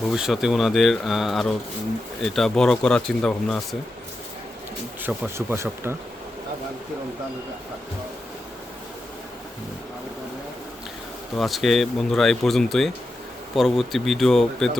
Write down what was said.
ভবিষ্যতে ওনাদের আরও এটা বড় করার চিন্তা ভাবনা আছে সুপার শপটা। তো আজকে বন্ধুরা এই পর্যন্তই। পরবর্তী ভিডিও পেতে।